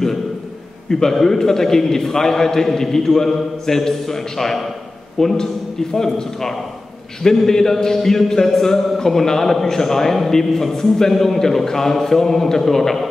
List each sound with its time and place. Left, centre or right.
0.8 s a man's voice: centre